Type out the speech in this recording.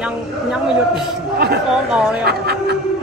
ยังไม่หยุด ฟ้องต่อเลยครับ